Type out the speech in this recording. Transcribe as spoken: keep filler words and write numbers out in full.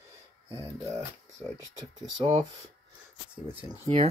And uh, so I just took this off. Let's see what's in here.